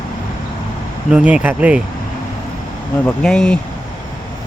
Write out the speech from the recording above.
หน่วยใหญ่คักเลย หน่วยบักใหญ่